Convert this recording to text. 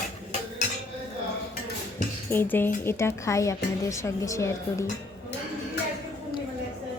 এই যে এটা খাই, আপনাদের সঙ্গে শেয়ার করি।